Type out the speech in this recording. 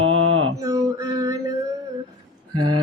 นออาเนอ ฮ